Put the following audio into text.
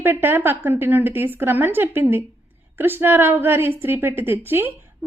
పెట్టె పక్కింటి నుండి తీసుకురమ్మని చెప్పింది. కృష్ణారావు గారి ఇస్త్రీ పెట్టి తెచ్చి.